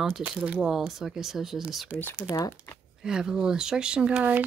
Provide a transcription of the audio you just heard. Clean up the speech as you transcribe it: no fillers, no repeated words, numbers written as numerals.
Mount it to the wall, so I guess those are the screws for that. We have a little instruction guide.